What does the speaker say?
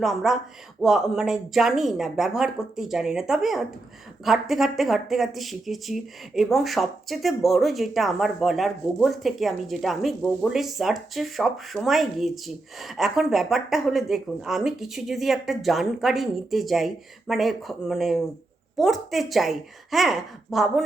আমরা মানে জানি না, ব্যবহার করতেই জানি না। তবে ঘাঁটতে ঘাঁটতে ঘাঁটতে ঘাঁটতে শিখেছি। এবং সবচেয়ে বড় যেটা আমার বলার, গুগল থেকে আমি গুগলের সার্চে সব সময় গিয়েছি। এখন ব্যাপারটা হলো দেখুন, আমি কিছু যদি একটা জানকারি নিতে যাই, মানে মানে পড়তে চাই, হ্যাঁ, ভাবুন।